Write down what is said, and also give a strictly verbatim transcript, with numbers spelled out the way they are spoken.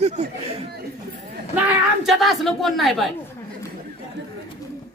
नाही, आमच्यात असलं कोण नाही बाय.